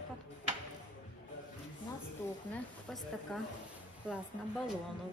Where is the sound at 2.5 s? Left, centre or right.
Centre.